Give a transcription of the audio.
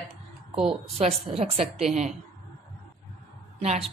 को स्वस्थ रख सकते हैं।